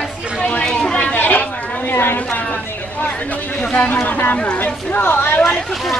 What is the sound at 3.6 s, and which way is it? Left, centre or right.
Speech, left.